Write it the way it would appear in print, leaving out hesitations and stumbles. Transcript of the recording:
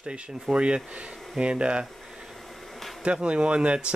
Station for you, and definitely one that's